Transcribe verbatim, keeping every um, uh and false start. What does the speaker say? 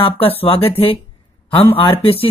आपका स्वागत है। हम R P S C.